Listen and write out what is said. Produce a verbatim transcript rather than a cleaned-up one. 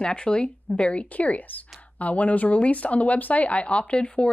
Naturally, very curious. Uh, when it was released on the website, I opted for